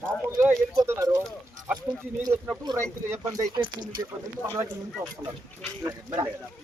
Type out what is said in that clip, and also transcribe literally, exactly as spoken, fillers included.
మామూలుగా వెళ్ళిపోతున్నారు. అటు నుంచి నీరు వచ్చినప్పుడు రైతులు ఇబ్బంది అయితే, కూలీలు ఇబ్బంది అయితే భద్రాచలం నుంచి వస్తున్నారు.